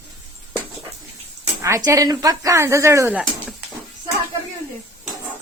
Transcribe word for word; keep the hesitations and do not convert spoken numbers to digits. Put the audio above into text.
आचार्यानं पक्का कांदा जळवला. साखर घेऊन ये.